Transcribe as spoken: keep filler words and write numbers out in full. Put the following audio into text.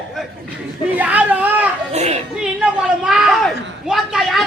நீ யாரோ? நீ என்ன கோலமா? மோத்தா யார்?